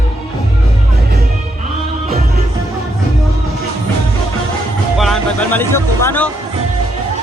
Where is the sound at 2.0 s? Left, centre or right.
Centre.